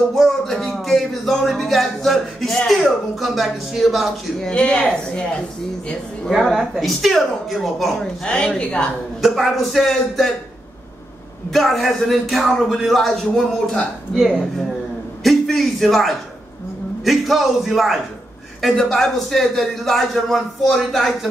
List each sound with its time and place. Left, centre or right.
0.1 s a man's voice: centre
4.4 s speech: centre
6.3 s a man's voice: centre
9.2 s a man's voice: centre
11.5 s a man's voice: centre